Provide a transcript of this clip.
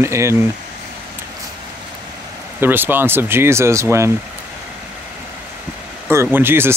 In the response of Jesus when Jesus